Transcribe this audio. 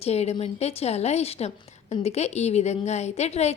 చేయడం అంటే చాలా ఇష్టం. అందుకే ఈ విధంగా అయితే ట్రై.